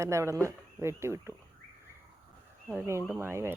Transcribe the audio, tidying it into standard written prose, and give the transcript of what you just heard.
അവിടെ നിന്ന് വെട്ടി വിട്ടു. അത് വീണ്ടും ആയി വരും.